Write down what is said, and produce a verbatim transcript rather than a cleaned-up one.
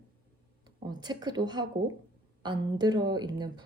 어, 체크도 하고 안 들어있는.